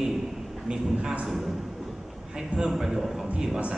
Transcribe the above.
มีคุณค่าสูง ให้เพิ่มประโยชน์ของที่อยู่อาศัย